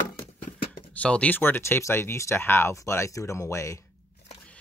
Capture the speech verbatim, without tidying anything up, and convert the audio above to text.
So these were the tapes I used to have, but I threw them away.